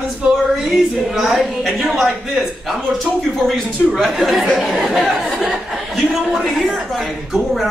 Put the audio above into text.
For a reason, right? And you're like this. I'm going to choke you for a reason too, right? You don't want to hear it, right? And go around.